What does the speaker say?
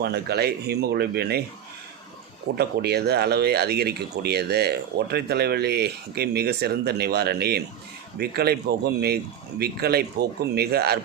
அணுக்களை ஹீமோகுளோபினை கூட்டக்கூடியது, அளவை அதிகரிக்கக்கூடியது. ஒற்றை தலைவலிக்கு மிக சிறந்த நிவாரணி. விக்கலை போக்கும் மிக.